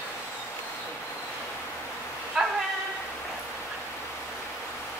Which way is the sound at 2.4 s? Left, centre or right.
Centre.